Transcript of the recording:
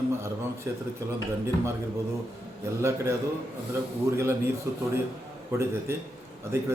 ನಮ್ಮ ಅರಭಾವಿ ಕ್ಷೇತ್ರದ ಕೆಲವೊಂದು ದಂಡಿನ ಮಾರ್ಗ ಇರ್ಬೋದು, ಎಲ್ಲ ಕಡೆ ಅದು ಅಂದ್ರೆ ಊರಿಗೆಲ್ಲ ನೀರು ಸುತ್ತ ಹೊಡಿತೈತಿ. ಅದಕ್ಕೆ.